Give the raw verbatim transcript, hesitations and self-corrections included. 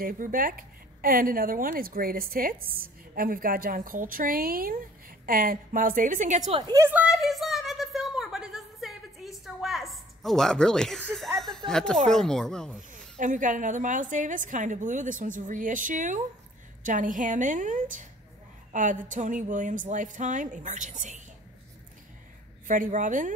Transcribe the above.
Dave Brubeck. And another one is Greatest Hits. And we've got John Coltrane and Miles Davis. And guess what? He's live! He's live at the Fillmore, but it doesn't say if it's East or West. Oh, wow, really? It's just at the Fillmore. At the Fillmore. Well, and we've got another Miles Davis, Kind of Blue. This one's a reissue. Johnny Hammond, uh, the Tony Williams Lifetime Emergency. Freddie Robbins.